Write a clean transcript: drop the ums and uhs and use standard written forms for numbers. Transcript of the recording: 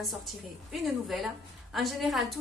Sortirai une nouvelle. En général,